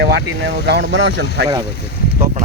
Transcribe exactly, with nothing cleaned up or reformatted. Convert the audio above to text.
વાટીને એનું દ્રાવણ બનાવશો ને ફાકી બરાબર છે. તો પણ.